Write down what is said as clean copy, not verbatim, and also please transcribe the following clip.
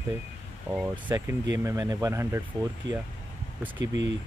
पे, और second game में मैंने 104 किया, उसकी भी।